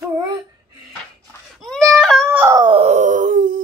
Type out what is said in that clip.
No!